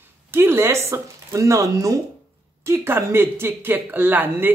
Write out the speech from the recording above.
Kilès nan nou ki ka mete kèk lane?